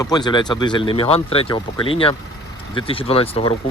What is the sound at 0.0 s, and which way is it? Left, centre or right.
Speech, centre.